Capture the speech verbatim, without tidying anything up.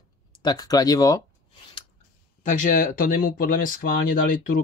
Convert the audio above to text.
Tak kladivo. Takže Tonymu podle mě schválně dali tu.